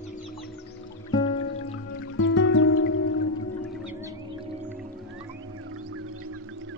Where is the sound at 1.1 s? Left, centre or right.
Centre.